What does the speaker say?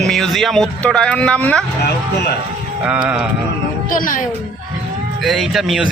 Museum উত্তরায়ণ নাম না? এইটা মিউজিয়াম।